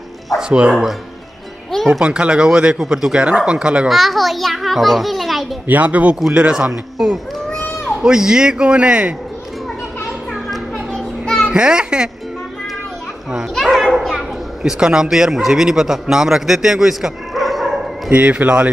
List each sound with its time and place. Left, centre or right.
0.4 s speech: centre
3.9 s a child's voice: centre
5.7 s a man's voice: right
6.3 s speech: centre
10.3 s children playing: centre
11.4 s a child's voice: centre
13.6 s speech: centre
18.1 s a man's voice: right